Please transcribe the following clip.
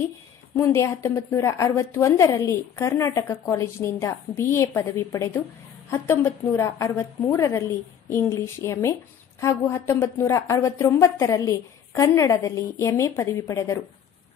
ಮುಂದೆ 1961ರಲ್ಲಿ ಕರ್ನಾಟಕ ಕಾಲೇಜಿನಿಂದ ಬಿಎ ಪದವಿ ಪಡೆದು 1963ರಲ್ಲಿ ಇಂಗ್ಲಿಷ್ ಎಂಎ ಹಾಗೂ 1969ರಲ್ಲಿ ಕನ್ನಡದಲ್ಲಿ ಎಂಎ ಪದವಿ ಪಡೆದರು.